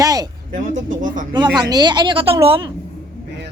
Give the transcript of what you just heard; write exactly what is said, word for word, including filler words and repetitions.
ใช่ แต่มันต้องตกมาฝั่งนี้ ลงมาฝั่งนี้ไอ้นี่ก็ต้องล้ม แม่